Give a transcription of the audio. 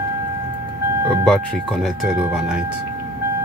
Battery connected overnight.